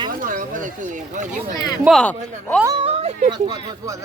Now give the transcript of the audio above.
บ่ โอ้ย